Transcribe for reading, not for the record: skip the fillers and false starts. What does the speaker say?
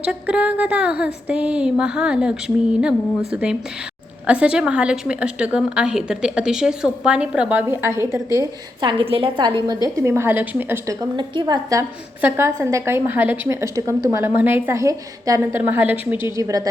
चक्र गदा हस्ते महालक्ष्मी नमोस्तुते. असं जे महालक्ष्मी अष्टकम आहे तर ते अतिशय सोपं आणि प्रभावी आहे. तर ते सांगितलेल्या चालीमध्ये तुम्ही महालक्ष्मी अष्टकम नक्की वाचा. सकाळ संध्याकाळी महालक्ष्मी अष्टकम तुम्हाला म्हणायचं आहे. त्यानंतर महालक्ष्मीची जी व्रत.